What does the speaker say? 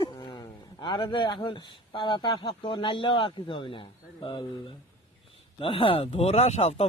আর যে এখন তাজা তা শক্ত নাইলেও আর কিছু হবে না। আল্লাহ, না ধরা সাপ তো।